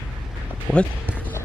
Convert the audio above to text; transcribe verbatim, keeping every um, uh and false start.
What?